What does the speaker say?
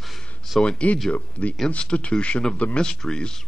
So in Egypt, the institution of the mysteries